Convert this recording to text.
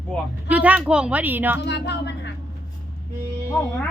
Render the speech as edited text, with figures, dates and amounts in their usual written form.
บัว อยู่ทางโค้งพอดีเนาะ เพราะว่าเผามันหัก ห้อง